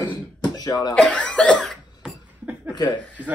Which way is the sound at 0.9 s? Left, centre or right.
Centre.